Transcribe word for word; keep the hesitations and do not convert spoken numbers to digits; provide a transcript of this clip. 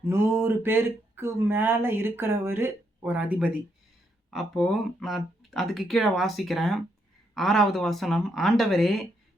நூறு பேருக்கு மேலே இருக்கிறவர் ஒரு அதிபதி. அப்போது நான் அதுக்கு கீழே வாசிக்கிறேன். ஆறாவது வசனம், ஆண்டவரே.